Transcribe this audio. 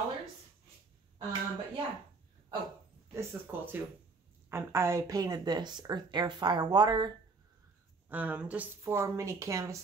But yeah. Oh, this is cool too. I painted this Earth, Air, Fire, Water. Just 4 mini canvases.